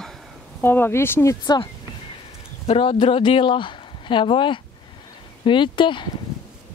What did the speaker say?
Ova višnjica rodila, evo je, vidite.